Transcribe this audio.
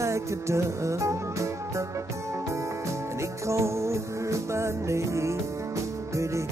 Like a dove, and he called her by name, Pretty.